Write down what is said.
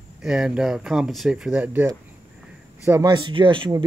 and compensate for that dip. So my suggestion would be